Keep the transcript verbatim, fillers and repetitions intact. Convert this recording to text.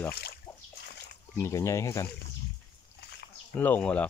ดอก นี่ก็ใหญ่คือกัน มันโล่งแล้ว